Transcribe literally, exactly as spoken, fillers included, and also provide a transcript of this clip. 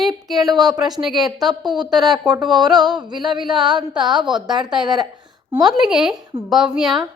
ಕೇಳುವ ಪ್ರಶ್ನೆಗೆ ತಪ್ಪು ಉತ್ತರ ಕೊಡುವವರು ವಿಲವಿಲ ಅಂತ ಒದ್ದಾಡ್ತಾ ಇದ್ದಾರೆ. ಮೊದಲಿಗೆ ಭವ್ಯ.